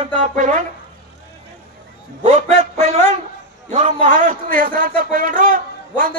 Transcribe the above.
ಪೈಲ್ವಾನ್ ಗೋಪೇತ್ ಪೈಲ್ವಾನ್. ಇವರು ಮಹಾರಾಷ್ಟ್ರದ ಹೆಸರಾಂತ ಪೈಲ್ವಾನ್ರು. ಒಂದು.